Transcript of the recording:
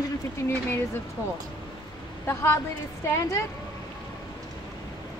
150 newton meters of torque. The hard lid is standard.